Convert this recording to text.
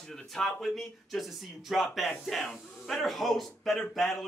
To the top with me just to see you drop back down. Better host, better battler.